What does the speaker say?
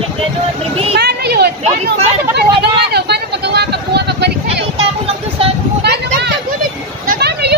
Ganun, rebate. Paano yun? Paano magawa daw? Paano magawa pagkuha pagbalik sa'yo? Nakita ko lang doon sa ano mo. Paano nga? Paano yun?